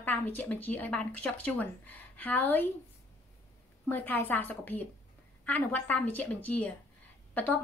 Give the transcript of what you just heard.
តាមវិជ្ជបញ្ជាឲ្យបានខ្ជាប់ខ្ជួន ហើយមើលថែសារសុខភាព អនុវត្តតាមវិជ្ជបញ្ជាបន្ទាប់។